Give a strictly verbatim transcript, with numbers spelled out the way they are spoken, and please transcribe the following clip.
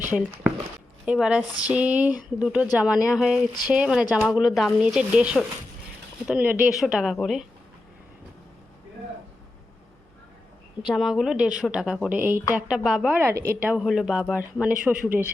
Sell. এবার আসছি, দুটো জামা নেওয়া হয়েছে, মানে জামাগুলোর দাম নিয়েছে দেড়শো, কত নিল, দেড়শো টাকা করে। জামাগুলো দেড়শো টাকা করে। এইটা একটা বাবার আর এটাও হলো বাবার, মানে শ্বশুরের।